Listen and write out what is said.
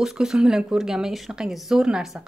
O'z ko'zim bilan ko'rganman, shunaqangi zo'r narsa.